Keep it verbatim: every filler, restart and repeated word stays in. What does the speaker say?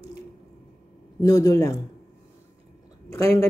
Noodle lang. Kaya yung